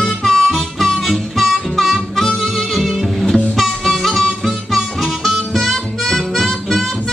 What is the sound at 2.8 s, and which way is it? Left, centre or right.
Music, centre.